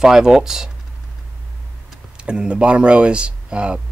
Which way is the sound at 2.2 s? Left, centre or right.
Right.